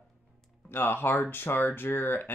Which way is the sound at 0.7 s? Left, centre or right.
Left.